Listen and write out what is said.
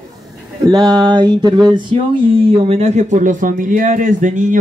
La intervención y homenaje por los familiares de niño.